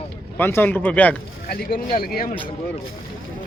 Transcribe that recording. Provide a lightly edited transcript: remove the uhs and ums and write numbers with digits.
55 रुपये बॅग. खाली करून झालं की या म्हटलं. बरोबर.